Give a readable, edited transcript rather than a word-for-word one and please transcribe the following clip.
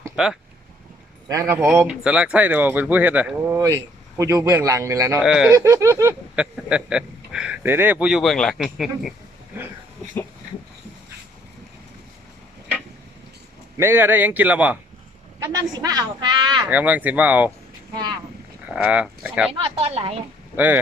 ฮะ แม่นครับผม สลักไส้เดี๋ยวเป็นผู้เฮ็ดอ่ะ โอ้ย ผู้อยู่เบื้องหลังนี่แหละเนาะ เออ เดี๋ยวผู้อยู่เบื้องหลัง แม่เอื้อได้หยังกินแล้วบ่ กำลังสิมาเอาค่ะ กำลังสิมาเอา ค่ะ นะครับ อันไหนนอตอนไหล เออ